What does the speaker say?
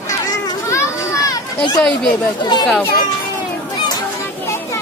El pac ipe pac kau.